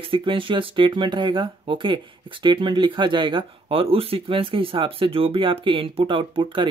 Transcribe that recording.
sequential statement रहेगा, okay, एक statement लिखा जाएगा और उस सीक्वेंस के हिसाब से जो भी आपके इनपुट आउटपुट का